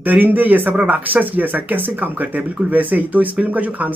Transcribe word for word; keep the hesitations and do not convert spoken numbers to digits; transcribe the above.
दरिंदे जैसा, पूरा राक्षस जैसा कैसे काम करते हैं, बिल्कुल वैसे ही। तो इस फिल्म का जो खान।